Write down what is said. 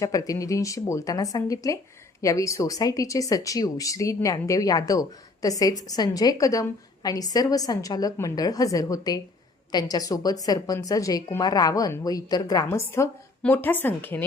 प्रतिनिधींशी बोलताना सांगितले. यावेळी सोसायटीचे सचिव श्री ज्ञानदेव यादव तसेच संजय कदम आणि सर्व संचालक मंडळ हजर होते. त्यांच्यासोबत सरपंच जयकुमार रावण व इतर ग्रामस्थ मोठ्या संख्येने.